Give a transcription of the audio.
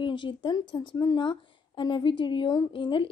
جدا. تنتمنى ان فيديو اليوم ينال.